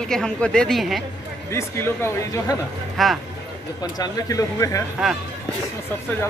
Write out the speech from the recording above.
के हमको दे दिए हैं। 20 किलो का वही जो है ना, हाँ, जो 95 किलो हुए हैं, हाँ, इसमें सबसे ज़्यादा।